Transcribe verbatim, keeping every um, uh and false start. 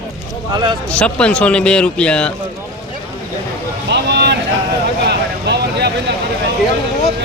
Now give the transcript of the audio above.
છપ્પનસો ને બે રૂપિયા.